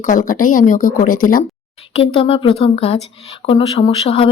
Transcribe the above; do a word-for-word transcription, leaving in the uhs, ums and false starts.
কলকাটাই আমি ওকে করে দিলাম। কিন্তু আমার প্রথম কাজ, কোনো সমস্যা হবে।